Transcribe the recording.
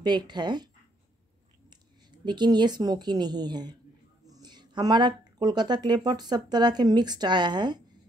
Baked है, लेकिन ये स्मोकी नहीं है। हमारा कोलकाता क्ले पॉट सब तरह के मिक्स्ड आया है।